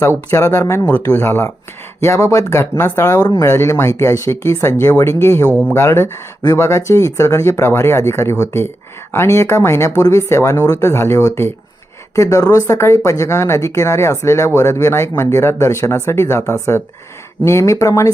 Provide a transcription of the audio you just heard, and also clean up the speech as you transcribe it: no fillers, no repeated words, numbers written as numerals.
उपचारादरम्यान मृत्यू झाला. याबाबत घटनास्थळावरून मिळालेली माहिती अशी की संजय वडिंगे हे होमगार्ड विभागाचे इचलकरंजी प्रभारी अधिकारी होते आणि एका महिन्यापूर्वी सेवानिवृत्त झाले होते. ते दररोज सकाळी पंचगंगा नदीकिनारी असलेल्या वरदविनायक मंदिरात दर्शनासाठी जात असत. नेहमीप्रमाणे.